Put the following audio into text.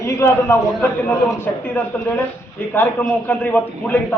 ಈಗಲಾದ್ರೂ ನಾವು ಒಗ್ಗಟ್ಟಿನಲ್ಲಿ ಒಂದು ಶಕ್ತಿ ಇದೆ ಅಂತಂದೇಳಿ ಈ ಕಾರ್ಯಕ್ರಮ ಮುಖಾಂತರ ಇವತ್ತು ಕೂಡ್ಲಿಗಿ.